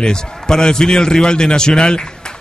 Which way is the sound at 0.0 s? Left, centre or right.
Left.